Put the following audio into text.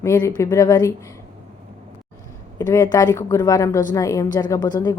మీరు ఫిబ్రవరి 20 తారీఖు గురువారం రోజున ఏం జరగబోతుంది?